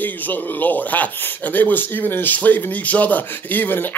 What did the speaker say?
The Lord. And they was even enslaving each other, even in